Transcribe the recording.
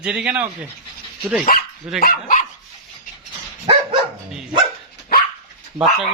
যেদিকে না ওকে দুটোই। দুটো। বাচ্চা।